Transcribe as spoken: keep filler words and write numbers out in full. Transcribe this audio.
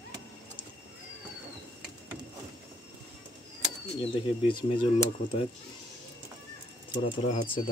ये देखिए बीच में जो लॉक होता है, थोड़ा थोड़ा हाथ से।